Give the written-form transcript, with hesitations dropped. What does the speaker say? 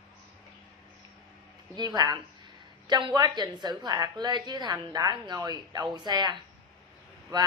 Vi phạm. Trong quá trình xử phạt, Lê Chí Thành đã ngồi đầu xe. Và.